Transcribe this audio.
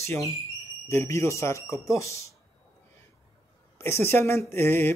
Del virus SARS-CoV-2. Esencialmente,